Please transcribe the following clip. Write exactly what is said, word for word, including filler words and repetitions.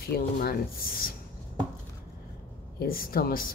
Few months. Is Thomas.